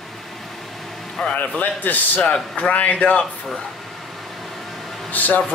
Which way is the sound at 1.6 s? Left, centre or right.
Left.